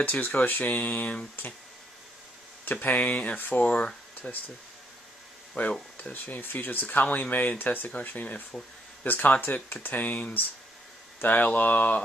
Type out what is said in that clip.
2's co-stream campaign and 4 tested. Wait, test stream features the commonly made and tested co-stream and 4. This content contains dialogue.